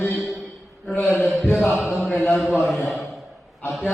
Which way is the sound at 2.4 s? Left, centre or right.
Centre.